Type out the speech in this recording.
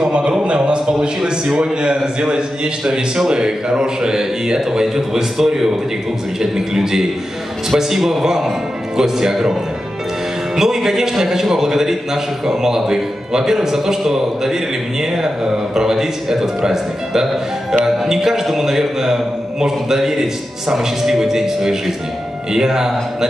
Вам огромное. У нас получилось сегодня сделать нечто веселое и хорошее, и это войдет в историю вот этих двух замечательных людей. Спасибо вам, гости, огромное. Ну и, конечно, я хочу поблагодарить наших молодых. Во-первых, за то, что доверили мне проводить этот праздник. Да? Не каждому, наверное, можно доверить самый счастливый день в своей жизни. Я